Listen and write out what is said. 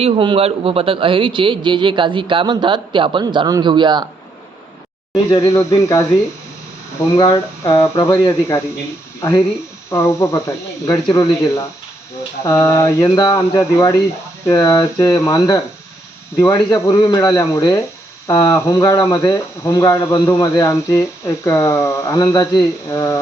Home guard उपपथक अहेरीचे जे जे काझी काय म्हणतात ते आपण जाणून घेऊया. मी जलीलुद्दीन काझी, होमगार्ड प्रभारी अधिकारी, अहेरी उपपथक, गडचिरोली जिल्हा. यंदा आमच्या दिवाळीचे मानधन दिवाळीच्या पूर्वी मिळाल्यामुळे होमगार्ड बंधूमध्ये आमची एक आनंदाची.